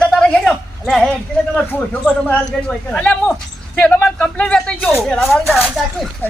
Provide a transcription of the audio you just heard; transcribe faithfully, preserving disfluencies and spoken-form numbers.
તારે હેડ્યો. અલ્યા હેડ કે તમારે ઠોસ્યો પર તમે હાલ કર્યું હોય કે. અલ્યા હું થેલો માર કમ્પ્લીટ વેચાઈ ગયો. ઠેલાવાળી દાળ કાકી.